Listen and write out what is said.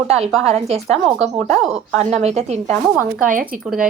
పూట అల్పాహారం చేస్తాము, ఒక పూట అన్నం అయితే తింటాము. వంకాయ చిక్కుడుకాయ.